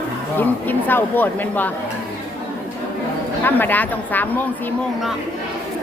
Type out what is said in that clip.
กินเช้าโพดแม่นบ่ ธรรมดาต้อง3 โมง 4 โมงเนาะ